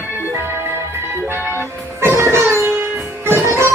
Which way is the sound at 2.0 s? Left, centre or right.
Right.